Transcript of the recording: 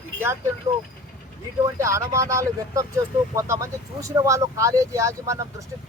విద్యార్థులు ఇటువంటి అనుమానాలు వ్యక్తం చేస్తూ కొంతమంది చూసిన వాళ్ళు కాలేజీ యాజమాన్యం దృష్టికి.